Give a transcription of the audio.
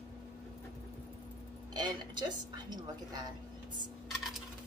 And just, I mean, look at that. It's